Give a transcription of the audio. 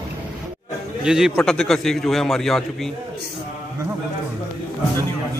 ये जी पट्टा टिक्का सीख जो है हमारी आ चुकी।